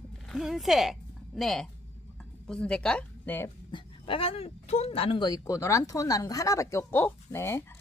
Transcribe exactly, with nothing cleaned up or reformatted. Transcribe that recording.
흰색, 네, 무슨 색깔? 네, 빨간 톤 나는 거 있고 노란 톤 나는 거 하나밖에 없고, 네.